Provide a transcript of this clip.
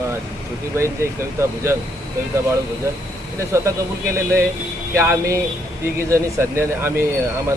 छोटी बहीण जे कविता भुजंग, कविता बाळू भुजंग, तिने स्वतः कबूल केलेलं आहे की आम्ही तिघीजणी संज्ञाने आम्हाला.